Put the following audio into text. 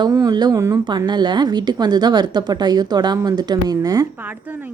இல்லை, ஒன்றும் பண்ணலை. வீட்டுக்கு வந்து தான் வருத்தப்பட்டோம், ஐயோ தொடாமல் வந்துட்டோமேன்னு. இப்போ அடுத்தது நான்.